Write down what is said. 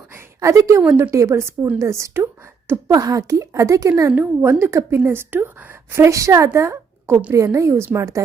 ಅದಕ್ಕೆ 1 ಟೇಬಲ್ ಸ್ಪೂನ್ದಷ್ಟು ತುಪ್ಪ ಹಾಕಿ, ಅದಕ್ಕೆ ನಾನು 1 ಕಪ್ಪಿನಷ್ಟು ಫ್ರೆಶ್ ಆದ ಕೊಬ್ಬರಿಯನ್ನು ಯೂಸ್ ಮಾಡ್ತಾ.